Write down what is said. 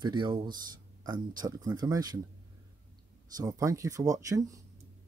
Videos and technical information. So thank you for watching.